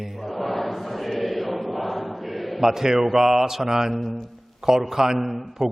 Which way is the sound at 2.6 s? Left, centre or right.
Centre.